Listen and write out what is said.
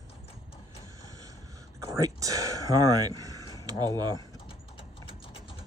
Great. All right. I'll